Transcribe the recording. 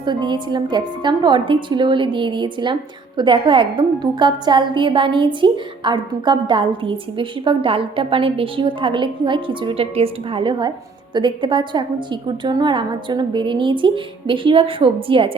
তো দিয়েছিলাম, ক্যাপসিকামটা অর্ধেক ছিল বলে দিয়ে দিয়েছিলাম। তো দেখো একদম 2 কাপ চাল দিয়ে বানিয়েছি আর 2 কাপ ডাল দিয়েছি। বেশিরভাগ ডালটা মানে বেশিও থাকলে কি হয়, খিচুড়িটার টেস্ট ভালো হয়। তো দেখতে পাচ্ছ এখন চিকুর জন্য আর আমার জন্য বেড়ে নিয়েছি। বেশিরভাগ সবজি আছে।